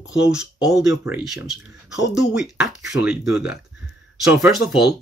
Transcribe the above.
Close all the operations. How do we actually do that? So first of all,